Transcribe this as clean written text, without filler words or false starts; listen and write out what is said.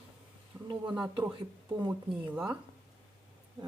Ну, вона трохи помутніла.